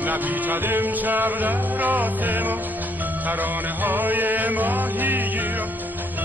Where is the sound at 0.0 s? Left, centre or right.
Right.